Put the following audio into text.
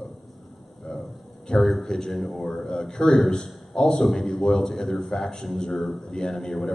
carrier pigeon or couriers also may be loyal to other factions or the enemy or whatever.